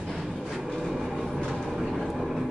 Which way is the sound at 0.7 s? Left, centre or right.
Centre.